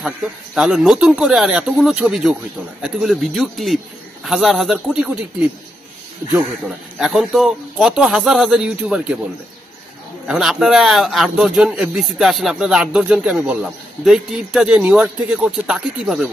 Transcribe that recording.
থাকতো তাহলে নতুন করে আর এতগুলো ছবি যোগ হইতো না, এতগুলো ভিডিও ক্লিপ, হাজার হাজার কোটি কোটি ক্লিপ যোগ হতো না। এখন তো কত হাজার হাজার ইউটিউবারকে বলবে। এখন আপনারা 8-10 জন এফডিসিতে আসেন, আপনারা 8-10 জনকে আমি বললাম, কিন্তু এই ক্লিপটা যে নিউ ইয়র্ক থেকে করছে তাকে কিভাবে?